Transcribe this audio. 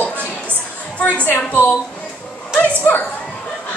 Cues. For example, nice work.